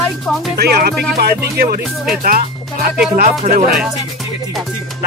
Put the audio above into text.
आप ही की पार्टी के वरिष्ठ नेता आपके खिलाफ खड़े हो रहे हैं।